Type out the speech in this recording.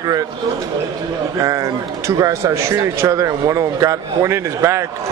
And two guys started shooting each other, and one of them got one in his back.